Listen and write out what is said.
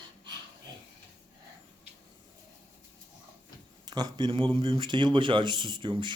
Ah benim oğlum büyümüş de yılbaşı ağacı süslüyormuş.